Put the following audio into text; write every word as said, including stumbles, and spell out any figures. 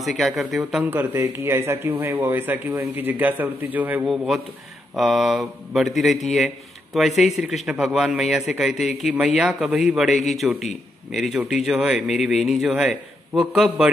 से क्या करते हो, तंग करते हैं कि ऐसा क्यों है, वो वैसा क्यों है। उनकी जिज्ञासा वृत्ति जो है वो बहुत बढ़ती रहती है। तो ऐसे ही श्री कृष्ण भगवान मैया से कहते हैं कि मैया कभी बढ़ेगी चोटी, मेरी चोटी जो है, मेरी वेनी जो है वो कब बढ़े।